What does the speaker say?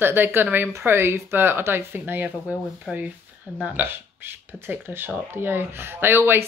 that they're going to improve, but I don't think they ever will improve in that particular shop, do you? No. They always